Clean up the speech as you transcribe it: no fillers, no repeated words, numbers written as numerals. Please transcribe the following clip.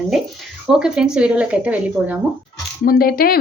Okay friends, వీడియోలోకి అయితే వెళ్ళిపోదాము. ముందైతే.